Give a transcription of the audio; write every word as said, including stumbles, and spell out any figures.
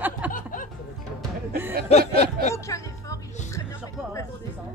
Aucun effort, ils l'ont très bien fait toute la journée.